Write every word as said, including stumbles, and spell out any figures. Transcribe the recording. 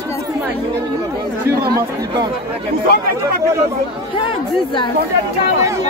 Chira must be back. Hey, Jesus.